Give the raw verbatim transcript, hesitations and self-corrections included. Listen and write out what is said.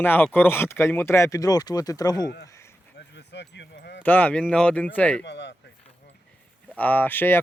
Нього коротка, йому треба підрощувати траву. Бач, високі нога. Так, він не один цей. Мала та й того. А шия.